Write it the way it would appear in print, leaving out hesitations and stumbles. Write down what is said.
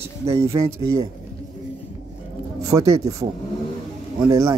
The event here, 4084 on the line.